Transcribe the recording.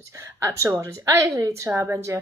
Przełożyć. A jeżeli trzeba będzie